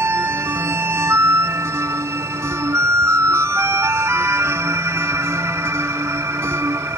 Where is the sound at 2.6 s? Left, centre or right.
Right.